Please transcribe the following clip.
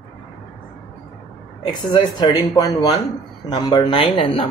Exercise 13.1, number 9 and number